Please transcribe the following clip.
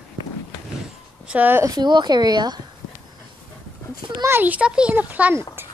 So if you walk over here, Miley, stop eating the plant.